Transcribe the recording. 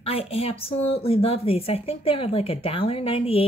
I absolutely love these. I think they were like $1.98.